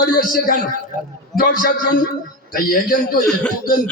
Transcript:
বাড়ি এসছে কেন? জলসার জন্য। তাই এখান তো একটু।